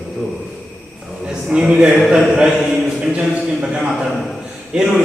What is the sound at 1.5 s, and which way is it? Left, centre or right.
Speech, centre.